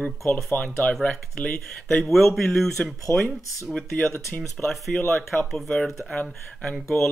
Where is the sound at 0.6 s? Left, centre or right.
Centre.